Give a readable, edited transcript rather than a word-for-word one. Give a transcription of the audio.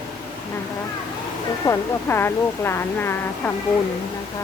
นะคะ ทุกคนก็พาลูกหลานมาทำบุญนะคะ